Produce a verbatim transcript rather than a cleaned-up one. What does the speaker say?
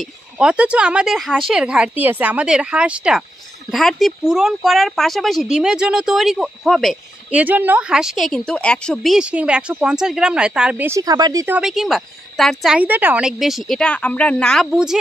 অথচ আমাদের হাঁসের ঘাটতি আছে। আমাদের হাঁসটা ঘাটতি পূরণ করার পাশাপাশি ডিমের জন্য তৈরি হবে, এজন্য হাঁসকে কিন্তু একশো বিশ কিংবা একশো পঞ্চাশ গ্রাম নয়, তার বেশি খাবার দিতে হবে কিংবা তার চাহিদাটা অনেক বেশি। এটা আমরা না বুঝে।